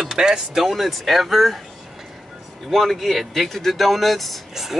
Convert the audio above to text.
The best donuts ever. You want to get addicted to donuts? You